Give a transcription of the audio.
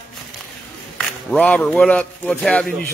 Robert, what up? What's happening? You